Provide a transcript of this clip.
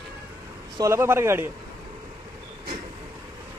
सोलापूर मार्ग गाडी आहे.